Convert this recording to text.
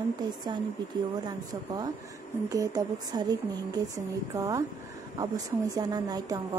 Teisa ani video o lamsogo. Hinkhe tabuk sarikni hinkhe chwng eko obo songwi chana nai tongo.